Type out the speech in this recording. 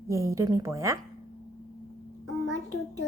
얘 이름이 뭐야? 엄마.